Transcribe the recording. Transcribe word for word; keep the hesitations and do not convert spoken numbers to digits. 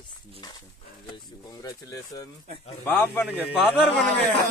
जय कॉन्ग्रेचुलेशन। बाप बन गए, फादर बन गए।